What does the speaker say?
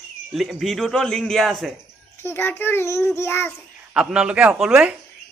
ভিডিঅ'টোৰ লিংক দিয়া আছে। ভিডিঅ'টোৰ লিংক দিয়া আছে। আপোনালোকে সকলোৱে।